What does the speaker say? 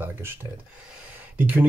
Dargestellt. Die